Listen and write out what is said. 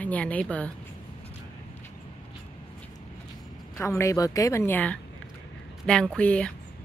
Nhà neighbor. Có ông neighbor kế bên nhà đang khuya.